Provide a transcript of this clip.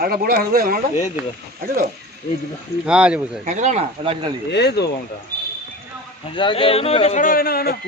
একটা বড় হবে আমারটা। এই দেবে। আছে তো? হ্যাঁ, যাবো স্যার। খেঁচড়া না লাঠি টালি? এই তো আমরা।